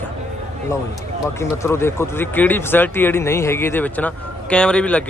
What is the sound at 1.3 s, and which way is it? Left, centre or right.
Speech, centre.